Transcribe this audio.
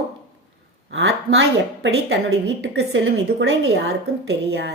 ஆத்மா எப்படி தன்னுடைய வீட்டுக்கு செல்லும் இது கூட இங்க யாருக்கும் தெரியாது.